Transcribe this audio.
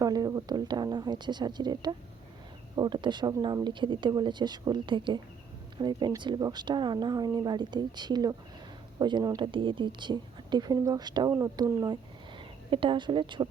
জলের বোতলটা আনা হয়েছে সাজির, এটা ওটাতে সব নাম লিখে দিতে বলেছে স্কুল থেকে। আর এই পেন্সিল বক্সটা আর আনা হয়নি, বাড়িতেই ছিল, ওই জন্য ওটা দিয়ে দিচ্ছি। আর টিফিন বক্সটাও নতুন নয়, এটা আসলে ছোট।